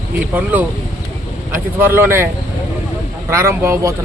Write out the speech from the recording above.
ఈ పనులు అతి త్వరలోనే ప్రారంభమవబోతున్నాయి.